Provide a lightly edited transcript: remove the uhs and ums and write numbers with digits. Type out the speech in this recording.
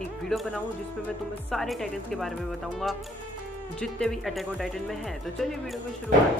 एक वीडियो बनाऊं जिसमें मैं तुम्हें सारे टाइटन्स के बारे में बताऊंगा जितने भी अटैक ऑन टाइटन में हैं। तो चलिए वीडियो को शुरू करते।